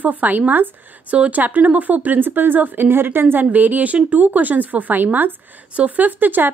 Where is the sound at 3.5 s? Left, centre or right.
Right.